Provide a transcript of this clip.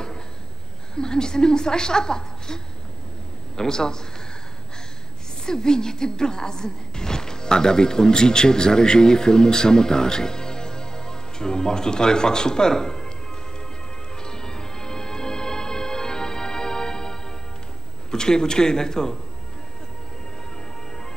Málem, že jsem nemusela šlapat. Nemusela jsi? Svině, ty blázne. A David Ondříček za režii filmu Samotáři. Čo, máš to tady fakt super. Počkej, počkej, nech to.